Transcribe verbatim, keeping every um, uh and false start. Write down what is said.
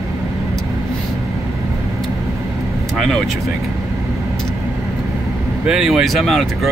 I know what you're thinking. But anyways, I'm out at the grocery.